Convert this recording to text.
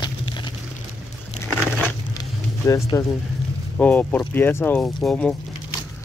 De estas, miren. O por pieza o cómo.